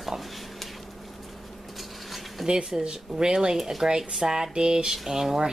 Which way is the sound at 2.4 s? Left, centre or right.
Centre.